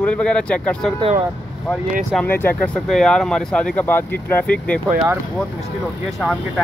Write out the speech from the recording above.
सूरज वगैरह चेक कर सकते हो यार, और ये सामने चेक कर सकते हो यार हमारे सादिकाबाद की ट्रैफिक देखो यार, बहुत मुश्किल होती है शाम के टाइम।